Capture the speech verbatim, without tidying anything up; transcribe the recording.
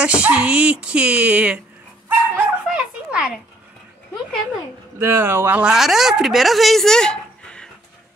Chique. Nunca foi assim, Lara. Nunca, mãe. Não, a Lara é a primeira vez, né?